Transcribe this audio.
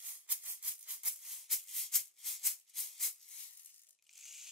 (no speech)